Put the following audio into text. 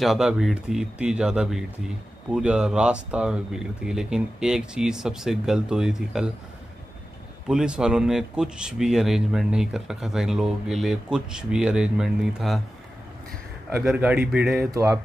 ज़्यादा भीड़ थी, इतनी ज़्यादा भीड़ थी, पूरा रास्ता में भीड़ थी। लेकिन एक चीज़ सबसे गलत हुई थी कल, पुलिस वालों ने कुछ भी अरेंजमेंट नहीं कर रखा था इन लोगों के लिए, कुछ भी अरेंजमेंट नहीं था। अगर गाड़ी भिड़े तो आप।